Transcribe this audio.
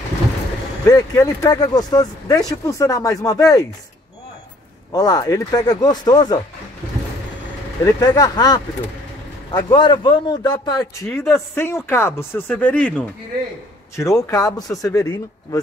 Vê que ele pega gostoso. Deixa funcionar mais uma vez. Olha lá, ele pega gostoso, ó. Ele pega rápido. Agora vamos dar partida sem o cabo, seu Severino. Tirei. Tirou o cabo, seu Severino.